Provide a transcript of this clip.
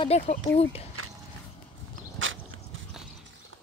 देखो ऊँट।